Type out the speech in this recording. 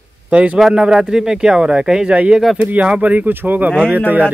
तो इस बार नवरात्रि में क्या हो रहा है, कहीं जाइएगा फिर यहाँ पर ही कुछ होगा भव्य तैयारी?